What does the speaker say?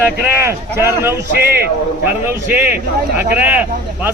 11, 4 900, 4 900, 11, 5.